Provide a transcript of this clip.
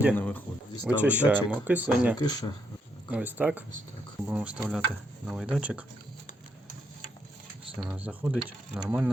Не виходить. Вичищаємо окислення. Ось так. Ось так. Будемо вставляти новий датчик. Все у нас заходить нормально.